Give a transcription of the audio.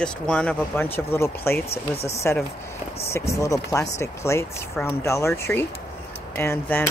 Just one of a bunch of little plates. It was a set of 6 little plastic plates from Dollar Tree. And then